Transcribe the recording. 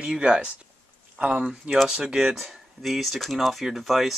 You guys. You also get these to clean off your device.